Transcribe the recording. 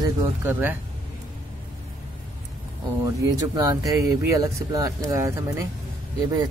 Growth कर रहा है। और ये जो प्लांट है ये भी अलग से प्लांट लगाया था मैंने, ये भी।